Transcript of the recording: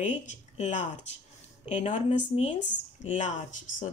Large. Enormous means large. So